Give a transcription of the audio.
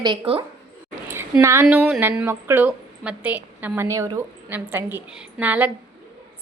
ಬೇಕು. ನಾನು, ನನ್ನ ಮಕ್ಕಳು ಮತ್ತು ನಮ್ಮ ಮನೆಯವರು, ನಮ್ಮ ತಂಗಿ, ನಾಲ್ಕು.